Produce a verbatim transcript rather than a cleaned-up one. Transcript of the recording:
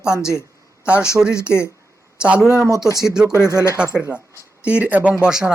পান যে তার শরীরকে চালুনের মতো ছিদ্র করে ফেলে কাফেররা তীর এবং বর্শার।